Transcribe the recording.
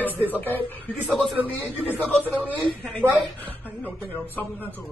This, okay? You can still go to the league. You can still go to the league, right? I ain't no damn something.